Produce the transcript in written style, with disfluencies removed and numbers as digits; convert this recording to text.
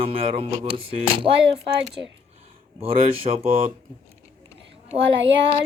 নামে আরম্ভ করছি। ওয়াল ফাজর। ভোরের শপথ। ওয়ালায়ালিন।